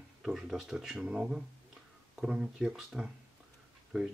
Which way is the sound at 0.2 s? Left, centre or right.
Centre.